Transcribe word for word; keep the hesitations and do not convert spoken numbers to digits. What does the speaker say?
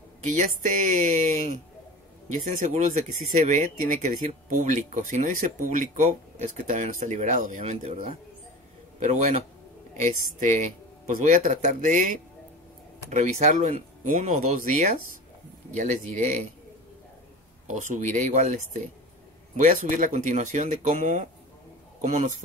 Que ya esté, ya estén seguros de que sí se ve, tiene que decir público. Si no dice público, es que todavía no está liberado, obviamente, ¿verdad? Pero bueno, este, pues voy a tratar de revisarlo en uno o dos días. Ya les diré. O subiré igual este. Voy a subir la continuación de cómo, cómo nos fue.